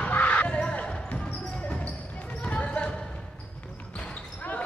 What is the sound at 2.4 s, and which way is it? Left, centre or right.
Basketball bounce, left.